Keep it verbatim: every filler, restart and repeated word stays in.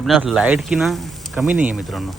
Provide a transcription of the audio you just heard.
अपने लाईट की ना कमी नाही आहे मित्रांनो.